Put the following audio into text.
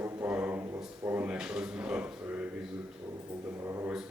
Група була створена як результат візиту Володимира Гройсмана.